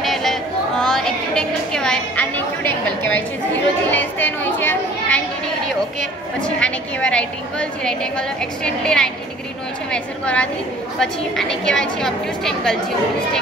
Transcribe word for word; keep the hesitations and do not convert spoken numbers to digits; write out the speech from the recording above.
એટલે acute angle કહેવાય, આને એક્યુટ એંગલ કહેવાય છે. ઝીરોથી લેસ દેન હોય છે ninety degree, okay. પછી આને કહેવાય રાઇટ એંગલ, જે રાઇટ એંગલ એક્સટેન્ડલી નાઇન્ટી ડિગ્રીનો હોય છે મેઝર કરવાથી. પછી આને કહેવાય છે ઓબ્ટ્યુસ એંગલ, જે ઓબ્ટ્યુસ.